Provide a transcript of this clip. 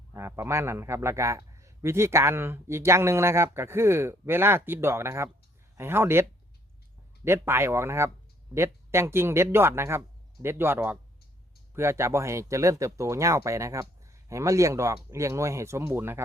ประมาณนั้นครับแล้วก็วิธีการอีกอย่างหนึ่งนะครับ ก็คือเวลาติดดอกนะครับ ให้เฮาเด็ดปลายออกนะครับ เด็ดแต่งกิ่งเด็ดยอดนะครับ เด็ดยอดออก เพื่อจะบ่ให้เจริญเติบโตยาวไปนะครับ ให้มาเลี้ยงดอกเลี้ยงหน่วยให้สมบูรณ์นะครับ